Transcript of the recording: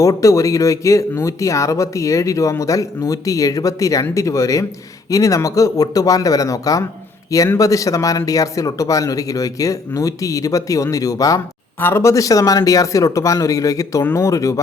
ലോട്ട് ഒരു കിലോയ്ക്ക് 167 രൂപ മുതൽ 172 രൂപ വരെ. ഇനി നമുക്ക് ഒട്ടുപാലിന്റെ വില നോക്കാം. 80% DRC ഒട്ടുപാലിന് ഒരു കിലോയ്ക്ക് 121 രൂപ. 60% DRC ഒട്ടുപാലിന് ഒരു കിലോയ്ക്ക് 90 രൂപ.